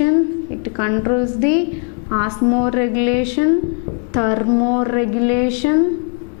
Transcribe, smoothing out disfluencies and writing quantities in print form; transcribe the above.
It controls the osmoregulation, thermoregulation.